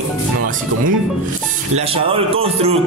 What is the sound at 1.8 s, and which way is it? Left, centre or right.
Speech, centre.